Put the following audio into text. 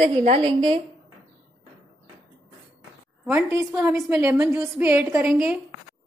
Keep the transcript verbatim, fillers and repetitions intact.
हिला लेंगे। One teaspoon हम इसमें लेमन जूस भी ऐड करेंगे।